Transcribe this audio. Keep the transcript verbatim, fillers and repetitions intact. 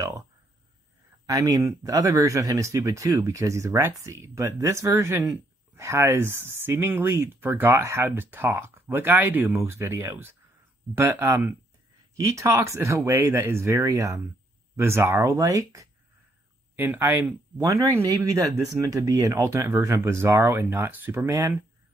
I mean, the other version of him is stupid too, because he's a Retzi, but this version has seemingly forgot how to talk, like I do most videos. But, um, he talks in a way that is very, um, Bizarro-like. And I'm wondering maybe that this is meant to be an alternate version of Bizarro and not Superman.